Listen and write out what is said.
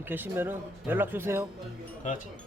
계시면은 연락 주세요. 그렇지.